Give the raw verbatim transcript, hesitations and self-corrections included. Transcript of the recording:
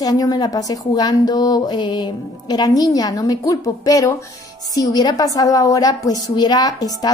Años me la pasé jugando, eh, era niña, no me culpo, pero si hubiera pasado ahora, pues hubiera estado.